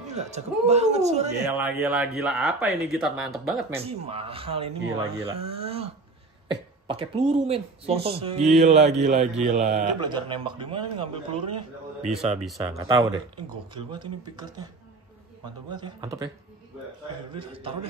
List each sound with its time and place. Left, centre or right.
0.0 s a man's voice: centre
1.6 s speech: centre
3.8 s speech: centre
15.7 s speech: centre
17.4 s speech: centre